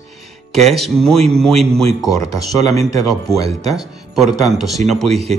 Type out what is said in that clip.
que es muy, muy, muy corta, solamente dos vueltas. Por tanto, si no pudiste